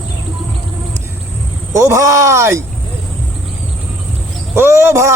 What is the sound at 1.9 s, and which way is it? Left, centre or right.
Music, right.